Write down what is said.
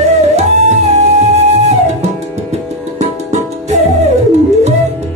(no speech)